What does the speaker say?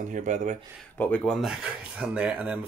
Here, by the way, but we go on that grate on there, and then.